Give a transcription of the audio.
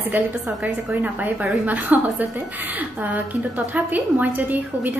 আজিকালিতো চৰকাৰী চাকৰি নাপায়েই বাৰু ইমান সহজতে, কিন্তু তথাপি মই যদি সুবিধা।